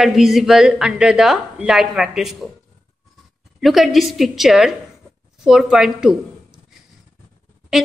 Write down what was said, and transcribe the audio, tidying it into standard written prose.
Are visible under the light microscope. Look at this picture 4.2. In